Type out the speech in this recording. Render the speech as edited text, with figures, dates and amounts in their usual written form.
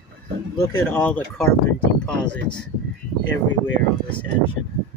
Look at all the carbon deposits everywhere on this engine.